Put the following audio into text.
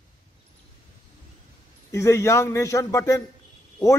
Is a young nation but an old.